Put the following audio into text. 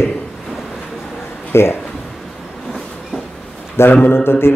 Iya. Dalam menuntut ilmu.